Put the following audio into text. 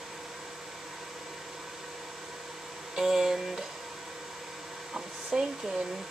And I'm thinking